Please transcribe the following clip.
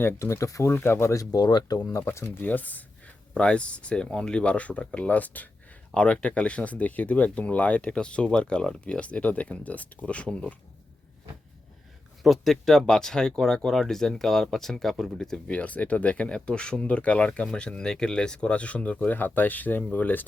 একদম একটা full coverage বড় একটা ওড়না পাচ্ছেন viewers. Price same only 1200 টাকা। লাস্ট আরও একটা কালেকশন আছে, দেখিয়ে দেবো। একদম লাইট একটা সোবার কালার ভিউয়ার্স। এটা দেখেন জাস্ট কত সুন্দর। প্রত্যেকটা বাছাই করা করা ডিজাইন কালার পাচ্ছেন কাপড় বিডিতে ভিউয়ার্স। এটা দেখেন এত সুন্দর কালার কম্বিনেশন, নেকের লেস করা আছে সুন্দর করে, হাতায় সেম ভাবে লেস।